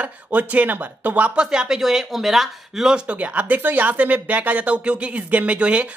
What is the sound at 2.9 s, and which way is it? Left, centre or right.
Speech, right.